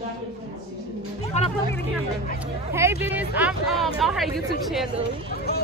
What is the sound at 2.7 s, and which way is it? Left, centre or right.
Speech, centre.